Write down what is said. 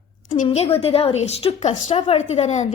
ನಿಮಗೆ ಗೊತ್ತಿದೆ ಅವ್ರು ಎಷ್ಟು ಕಷ್ಟಪಡ್ತಿದ್ದಾರೆ.